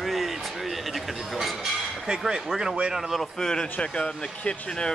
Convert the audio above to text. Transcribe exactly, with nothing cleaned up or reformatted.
Very, it's very educative also. Okay, great. We're gonna wait on a little food and check out in the kitchen.